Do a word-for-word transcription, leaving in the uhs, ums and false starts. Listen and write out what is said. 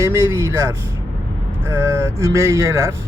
Emeviler, e, Ümeyyeler.